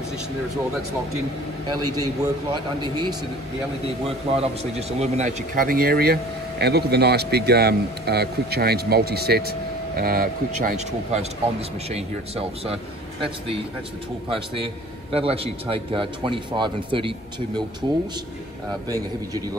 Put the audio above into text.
Position there as well, that's locked in. LED work light under here, so the LED work light obviously just illuminates your cutting area. And look at the nice big quick change multi-set quick change tool post on this machine here itself. So that's the tool post there. That'll actually take 25 and 32 mil tools, being a heavy duty.